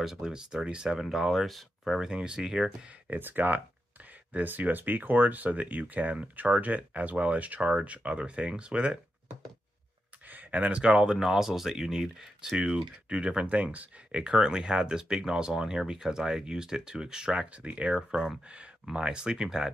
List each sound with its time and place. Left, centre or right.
0.0 s speech: centre
1.0 s speech: centre
2.0 s speech: centre
3.1 s speech: right
10.3 s a sound: right
10.7 s speech: right
13.5 s speech: right
14.2 s speech: right